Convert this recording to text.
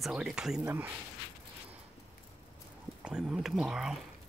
Already cleaned them. Clean them tomorrow.